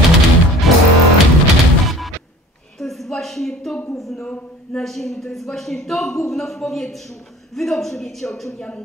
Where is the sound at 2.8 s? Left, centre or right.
Centre.